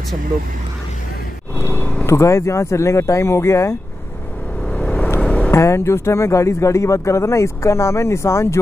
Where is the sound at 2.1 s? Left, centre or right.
Left.